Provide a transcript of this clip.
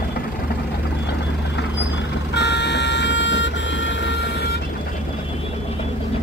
(no speech)